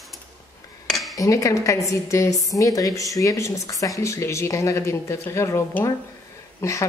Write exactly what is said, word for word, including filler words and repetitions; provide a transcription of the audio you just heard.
هنا كنبقى نزيد السميد غير بشوية باش ما تقصحليش العجينة. هنا غادي نضيف غير ربع. نحرك.